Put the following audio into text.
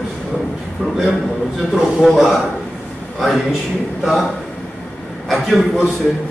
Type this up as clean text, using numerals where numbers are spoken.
Não tem problema, você trocou lá, a gente tá. Aquilo que você